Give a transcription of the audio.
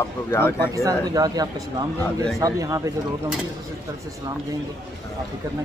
हम पाकिस्तान को जाके आपको सलाम देंगे, सब यहाँ पे जो लोग हैं उनकी तरफ से सलाम देंगे, आप फिक्र ना।